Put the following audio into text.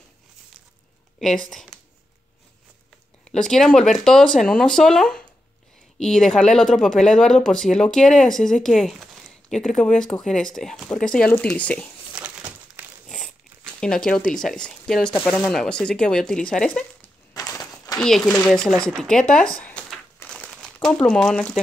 Este. Los quiero envolver todos en uno solo y dejarle el otro papel a Eduardo por si él lo quiere. Así es de que yo creo que voy a escoger este, porque este ya lo utilicé. Y no quiero utilizar ese. Quiero destapar uno nuevo. Así es de que voy a utilizar este. Y aquí les voy a hacer las etiquetas con plumón. Aquí tengo.